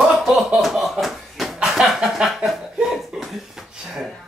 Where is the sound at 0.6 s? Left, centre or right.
Centre.